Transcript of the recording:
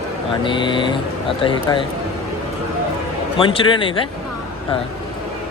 आणि आता हे काय, मंचुरियन आहे काय? हां.